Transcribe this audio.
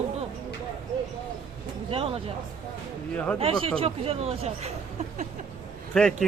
Oldu. Güzel olacak. İyi, hadi bakalım. Her şey çok güzel olacak. Peki.